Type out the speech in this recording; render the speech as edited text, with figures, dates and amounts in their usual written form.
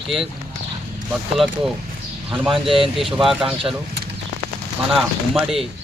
భక్తులకు హనుమాన్ జయంతి శుభాకాంక్షలు. మన ఉమ్మడి